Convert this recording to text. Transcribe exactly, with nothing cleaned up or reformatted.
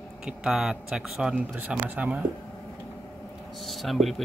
Kita cek sound bersama-sama sambil.